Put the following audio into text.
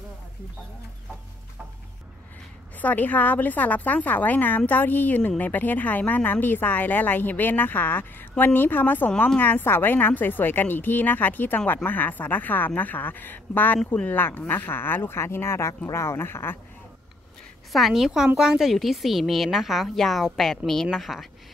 สวัสดีค่ะ บริษัทรับสร้างสระว่ายน้ำเจ้าที่ยืนหนึ่งในประเทศไทยม่านน้ำดีไซน์และไลท์เฮเว่นนะคะ วันนี้พามาส่งมอบงานสระว่ายน้ำสวยๆกันอีกที่นะคะ ที่จังหวัดมหาสารคามนะคะ บ้านคุณหลังนะคะ ลูกค้าที่น่ารักของเรานะคะ สระนี้ความกว้างจะอยู่ที่ 4 เมตรนะคะ ยาว 8 เมตรนะคะ